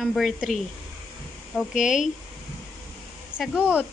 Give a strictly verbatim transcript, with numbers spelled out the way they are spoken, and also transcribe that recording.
Number three. Okay? Sagot.